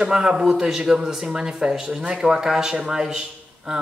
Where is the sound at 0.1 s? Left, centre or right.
Centre.